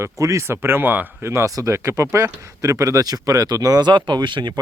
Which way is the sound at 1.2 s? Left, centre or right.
Right.